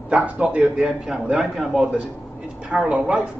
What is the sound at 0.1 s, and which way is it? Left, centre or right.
A man's voice, centre.